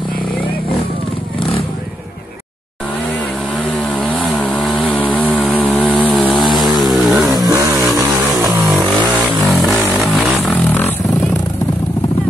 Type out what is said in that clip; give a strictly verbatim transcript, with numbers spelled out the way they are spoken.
(no speech)